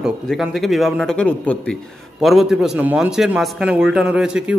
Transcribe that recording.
যেখান থেকে বিভাব নাটকের উৎপত্তি। পরবর্তী প্রশ্ন, মঞ্চের মাঝখানে উল্টানো রয়েছে কি?